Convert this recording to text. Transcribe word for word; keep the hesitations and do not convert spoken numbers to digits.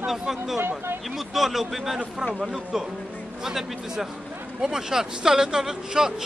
De fuck door, man. Je moet doorlopen, je bent een vrouw, man. Loop door. Wat heb je te zeggen? What my shot? Stel het aan het shot.